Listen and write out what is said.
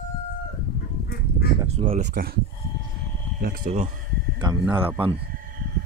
Κοιτάξτε εδώ λευκά. Κοιτάξτε εδώ, καμινάρα πάνω.